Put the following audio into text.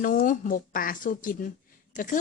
นูหมกปลาสู่กิน ก็คือ